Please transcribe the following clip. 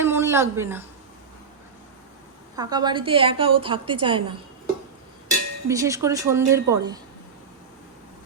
মন লাগবে না। ফাঁকা বাড়িতে একা ও থাকতে চায় না, বিশেষ করে সন্ধ্যের পরে।